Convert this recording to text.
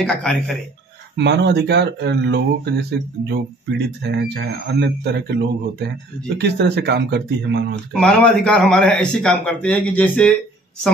का कार्य करे। मानवाधिकार लोगों के जैसे जो पीड़ित हैं चाहे अन्य तरह के लोग होते हैं, तो किस तरह से काम करती है मानवाधिकार? मानवाधिकार हमारे यहाँ ऐसे काम करते हैं कि जैसे।